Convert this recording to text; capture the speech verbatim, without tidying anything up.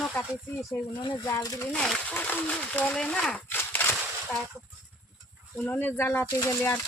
কাটেছি, সেই উনুনে জাল দিলি না এত সুন্দর জলে না, তারপর উনুনে জ্বালাতে গেলে আর।